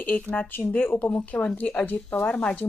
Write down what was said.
एकनाथ शिंदे, उपमुख्यमंत्री अजित पवार, माजी.